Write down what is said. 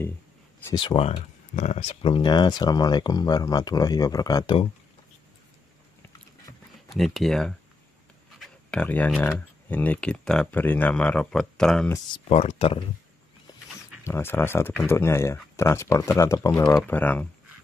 Siswa. Nah, sebelumnya assalamualaikum warahmatullahi wabarakatuh. Ini dia karyanya. Ini kita beri nama robot transporter. Nah, salah satu bentuknya ya, transporter atau pembawa barang.